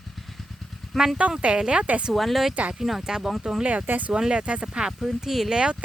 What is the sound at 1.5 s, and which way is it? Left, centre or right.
Speech, right.